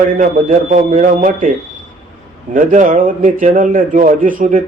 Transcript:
બજાર ભાવ મેળવવા માટે નજર હળવદની ચેનલને જો હજુ સુધી